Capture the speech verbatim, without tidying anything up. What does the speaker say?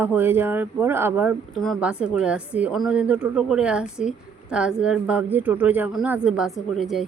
হয়ে যাওয়ার পর আবার তোমার বাসে করে আসছি। অন্যদিন তো টোটো করে আসি, তা আজকে আর ভাবছি টোটোয় যাবো না, আজকে বাসে করে যাই।